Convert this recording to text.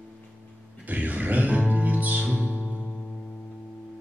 Привратницу.